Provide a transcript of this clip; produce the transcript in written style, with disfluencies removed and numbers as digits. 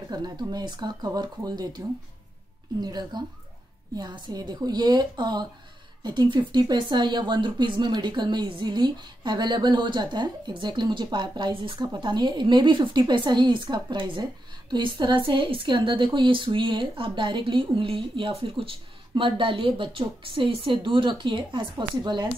करना है। तो मैं इसका कवर खोल देती हूँ नीडल का यहाँ से। ये देखो, ये I think 50 पैसा या 1 रुपीज़ में मेडिकल में इजीली अवेलेबल हो जाता है। एग्जैक्टली मुझे प्राइस इसका पता नहीं है, मे बी 50 पैसा ही इसका प्राइस है। तो इस तरह से इसके अंदर देखो ये सुई है, आप डायरेक्टली उंगली या फिर कुछ मत डालिए, बच्चों से इससे दूर रखिए as possible as.